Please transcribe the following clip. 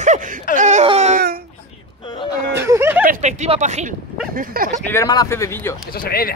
Perspectiva pa' Gil. Spiderman hace dedillos. Eso se ve de